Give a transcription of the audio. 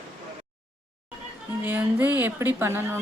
இது வந்து எப்படி பண்ணணும்?